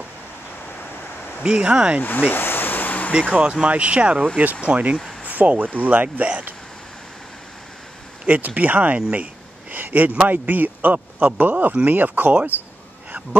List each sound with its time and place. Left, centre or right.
1.4 s speech: centre
2.0 s a sound: left
3.2 s speech: right
8.3 s speech: right